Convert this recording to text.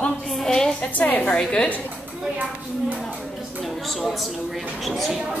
Yes. It's a very good. No, so that's no reaction. So you